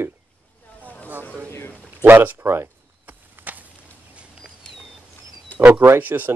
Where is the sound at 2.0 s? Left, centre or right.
Right.